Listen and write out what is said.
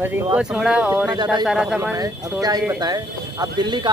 बस इनको छोड़ा और इनका सारा सामान अब क्या ही बताए। अब दिल्ली का।